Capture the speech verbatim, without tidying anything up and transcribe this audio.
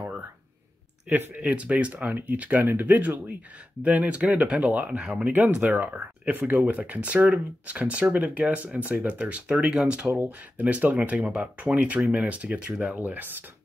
hour. If it's based on each gun individually, then it's gonna depend a lot on how many guns there are. If we go with a conservative, conservative guess and say that there's thirty guns total, then it's still gonna take them about twenty-three minutes to get through that list.